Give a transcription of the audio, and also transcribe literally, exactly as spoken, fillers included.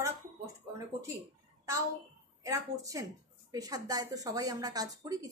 খুব কষ্ট, মানে কঠিন, তাও এরা করছেন। পেশার দায় তো সবাই আমরা কাজ করি।